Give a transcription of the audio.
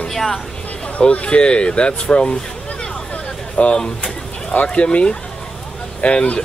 Yeah. Okay, that's from Akemi and